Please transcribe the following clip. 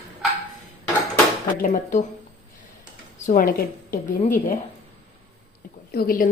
ಕಡಲೆ ಮತ್ತು ಸುವರ್ಣಗೆಡ್ಡೆ ಬೆಂದಿದೆ. ಇವಾಗ ಇಲ್ಲಿ.